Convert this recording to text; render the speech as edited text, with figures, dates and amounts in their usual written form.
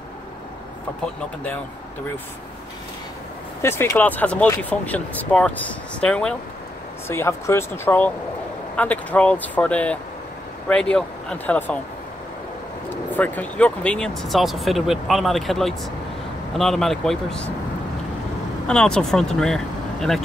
for putting up and down the roof. This vehicle also has a multi-function sports steering wheel, so you have cruise control and the controls for the radio and telephone. For your convenience, it's also fitted with automatic headlights and automatic wipers, and also front and rear electric.